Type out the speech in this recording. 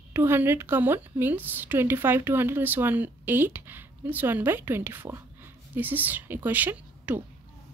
200 common means 25 200 is 1 8 means 1 by 24. This is equation 2.